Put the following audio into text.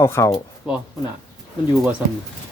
เอาเข้า บ่หัวหน้ามันอยู่บ่ซ้ำนี่